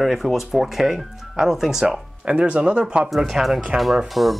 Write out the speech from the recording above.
If it was 4K? I don't think so. And there's another popular Canon camera for